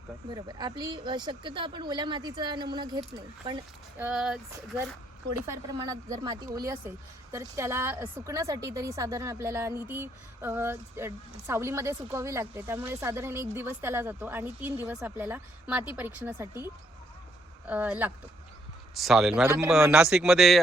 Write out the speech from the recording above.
बरोबर. आपली शक्यतो आपण ओल्या मातीचा नमुना घेत नाही, पण जर थोडीफार प्रमाणात जर माती ओली असेल तर त्याला सुकण्यासाठी तरी साधारण आपल्याला आणि ती सावलीमध्ये सुकवावी लागते, त्यामुळे साधारण एक दिवस त्याला जातो आणि 3 दिवस आपल्याला माती परीक्षणासाठी लागतो. चालेल मॅडम, नाशिकमध्ये.